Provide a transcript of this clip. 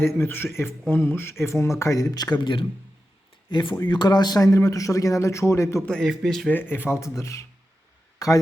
Kaydetme tuşu F10'muş. F10'la kaydedip çıkabilirim. Yukarı aşağı indirme tuşları genelde çoğu laptopta F5 ve F6'dır.